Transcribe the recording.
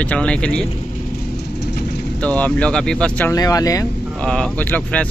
चढ़ने के लिए। तो हम लोग अभी बस चढ़ने वाले हैं और कुछ लोग फ्रेश।